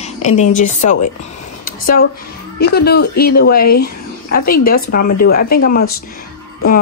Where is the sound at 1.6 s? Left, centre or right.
Centre.